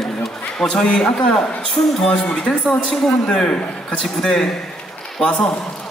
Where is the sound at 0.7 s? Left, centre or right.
Left.